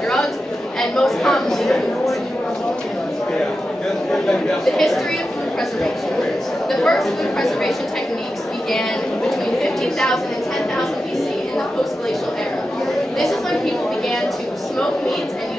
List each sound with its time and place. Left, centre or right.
0.7 s a sound: centre
4.3 s speech: centre
6.7 s speech: centre
9.6 s speech: centre